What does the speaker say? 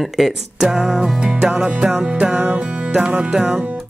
It's down, down, up, down, down, down, up, down.